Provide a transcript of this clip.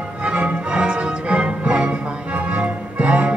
That's 2315. Go.